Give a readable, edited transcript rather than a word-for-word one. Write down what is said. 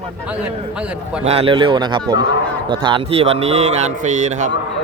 มาเอินมาเอินขวด มาเร็วๆนะครับผมสถานที่วันนี้งานฟรีนะครับ